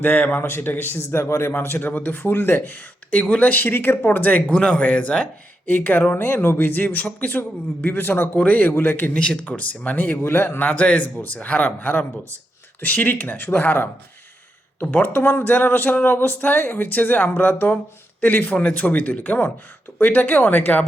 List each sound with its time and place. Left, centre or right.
0.0 s speech: left
0.9 s a man's voice: left
1.8 s speech: left
3.1 s speech: centre
9.1 s speech: centre
10.3 s speech: left
10.7 s speech: left